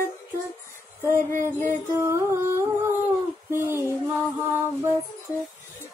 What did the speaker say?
कर ले तू भी मोहब्बत।